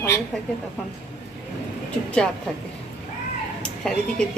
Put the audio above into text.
ভালো থাকে তখন চুপচাপ থাকে, চারিদিকে।